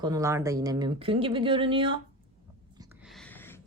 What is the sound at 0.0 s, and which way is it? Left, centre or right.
A woman's voice, centre.